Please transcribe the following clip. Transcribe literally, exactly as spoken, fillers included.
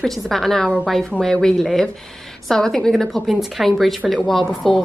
Which is about an hour away from where we live. So I think we're gonna pop into Cambridge for a little while before.